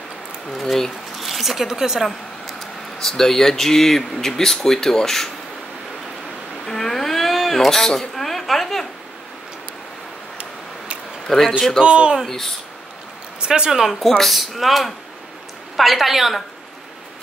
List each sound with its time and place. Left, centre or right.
0.5 s speech: centre
2.0 s speech: centre
6.6 s a sound: centre
11.2 s a man's voice: centre
11.8 s speech: centre
12.3 s speech: centre
13.4 s speech: centre
14.0 s speech: centre